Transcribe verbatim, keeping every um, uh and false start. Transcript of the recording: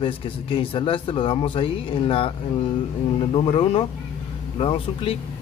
Que, que instalaste, lo damos ahí en, la, en, en el número uno, lo damos un clic.